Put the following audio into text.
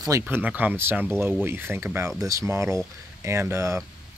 Definitely put in the comments down below what you think about this model, and